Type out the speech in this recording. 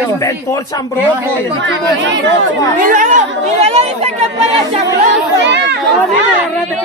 Inventor chambroso. Y luego dice que para chambroso.